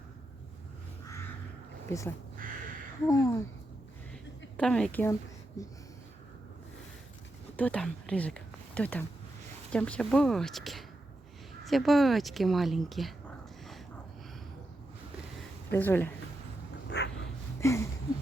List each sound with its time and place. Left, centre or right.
1.9 s speech: centre
4.5 s speech: centre
7.5 s speech: centre
15.7 s speech: centre
16.9 s dog: left
17.6 s a sound: centre